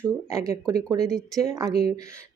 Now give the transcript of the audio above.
এক এক করে করে দিচ্ছে। আগে।